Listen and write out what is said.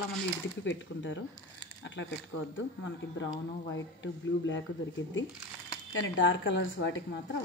చాలామంది ఇటు తిప్పి పెట్టుకుంటారు, అట్లా పెట్టుకోవద్దు. మనకి brown, white, blue, black దొరికిద్ది, కానీ డార్క్ కలర్స్ వాటికి మాత్రం.